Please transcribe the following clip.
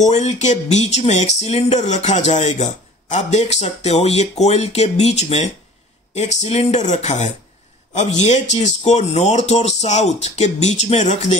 कोयल के बीच में एक सिलेंडर रखा जाएगा। आप देख सकते हो ये कोयल के बीच में एक सिलेंडर रखा है। अब ये चीज को नॉर्थ और साउथ के बीच में रख देंगे।